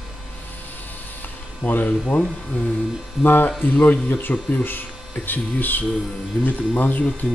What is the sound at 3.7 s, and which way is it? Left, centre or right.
Speech, left.